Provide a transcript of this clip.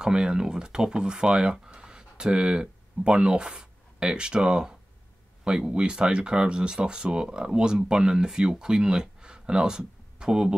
coming in over the top of the fire to burn off extra like waste hydrocarbons and stuff, so it wasn't burning the fuel cleanly, and that was probably